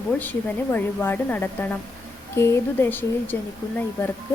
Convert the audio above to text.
ശിവന് വഴിപാട് നടത്തണം. കേതുദശയിൽ ജനിക്കുന്ന ഇവർക്ക്.